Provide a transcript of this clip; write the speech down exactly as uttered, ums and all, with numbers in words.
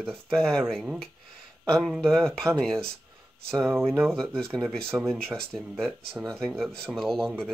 With a fairing and uh, panniers. So we know that there's going to be some interesting bits, and I think that some of the longer bits.